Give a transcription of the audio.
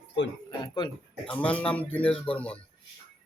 কোন? হ্যাঁ, কোন? আমার নাম দীনেশ বর্মন।